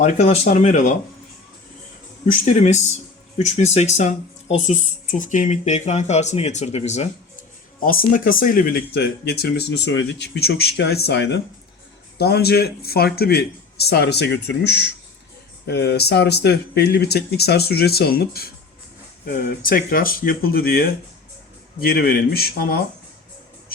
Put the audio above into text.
Arkadaşlar merhaba. Müşterimiz 3080 Asus TUF Gaming bir ekran kartını getirdi bize. Aslında kasa ile birlikte getirmesini söyledik. Birçok şikayet saydı. Daha önce farklı bir servise götürmüş. Serviste belli bir teknik servis ücreti alınıp tekrar yapıldı diye geri verilmiş. Ama